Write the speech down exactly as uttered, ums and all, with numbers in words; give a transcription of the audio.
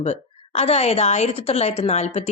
അതായത് ആയിരത്തി തൊള്ളായിരത്തി നാൽപ്പത്തി.